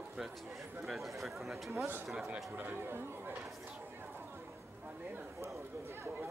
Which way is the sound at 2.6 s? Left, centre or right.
Right.